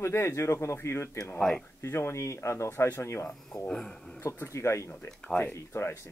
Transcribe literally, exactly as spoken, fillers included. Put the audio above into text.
でじゅうろくのフィールっていうのは非常にあの最初にはこうとっつきがいいので、はい、ぜひトライして。